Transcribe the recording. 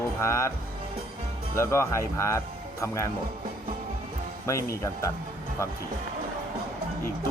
Pass แล้วก็ high pass ทำงานหมด ไม่มีการตัดความถี่ อีก